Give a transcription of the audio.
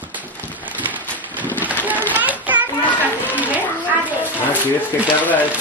Unos calcetines. Ah, ¿quieres que te abra?